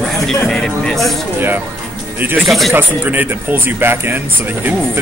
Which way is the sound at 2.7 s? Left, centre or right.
Right.